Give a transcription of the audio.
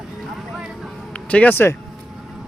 ঠিক আছে।